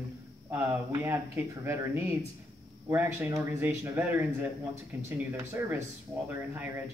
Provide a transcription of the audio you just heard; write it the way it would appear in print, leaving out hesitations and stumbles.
We advocate for veteran needs. We're actually an organization of veterans that want to continue their service while they're in higher education.